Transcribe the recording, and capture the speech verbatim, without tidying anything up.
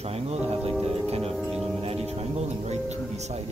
Triangle, have like the kind of Illuminati triangle, and right two beside.